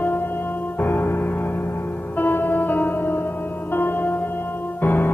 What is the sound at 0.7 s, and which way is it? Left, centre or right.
Music, left.